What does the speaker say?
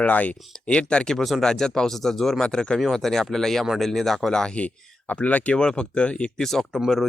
आहे. 1 तारखेपासून राज्यात पावसाचा जोर मात्र कमी होताना आपल्याला या मॉडेलने दाखवला आहे. आपल्याला केवळ फक्त 31 ऑक्टोबर रोजी.